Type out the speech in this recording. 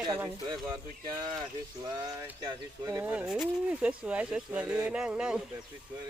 จ้าสวยๆก่อนทุกจ้าสวยๆจ้าสวยๆเลย เออสวยสวยสวยสวยๆเออนั่งนั่ง แบบสวยๆ